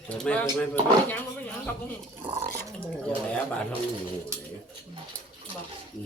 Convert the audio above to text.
เปิดไหม เปิดไหม เปิดไหม บ่เป็นหยัง บ่เป็นหยังครับ บ่ฮู้ เดี๋ยวแล้วบ้านเฮามันอยู่เลย บ่